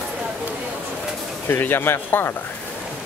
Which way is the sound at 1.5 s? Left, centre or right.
Left.